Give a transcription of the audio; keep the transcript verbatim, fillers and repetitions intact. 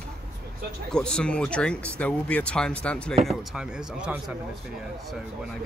Got some more drinks. There will be a timestamp to let you know what time it is. I'm timestamping this video, so when I get